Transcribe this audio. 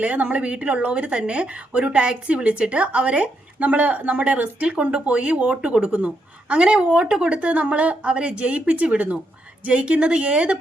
നമ്മൾ വീട്ടിലുള്ളവർ തന്നെ ഒരു ടാക്സി വിളിച്ചിട്ട് അവരെ നമ്മൾ നമ്മുടെ റിസ്കിൽ കൊണ്ടുപോയി വോട്ട് കൊടുക്കുന്നു. അങ്ങനെ വോട്ട് കൊടുത്ത് നമ്മൾ അവരെ ജയിപ്പിച്ച് വിടുന്നു. ജയിക്കുന്നത് ഏത്